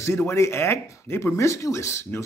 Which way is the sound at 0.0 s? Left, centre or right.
Left.